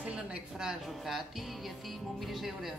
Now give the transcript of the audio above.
Θέλω να εκφράζω κάτι γιατί μου μύριζε ωραία.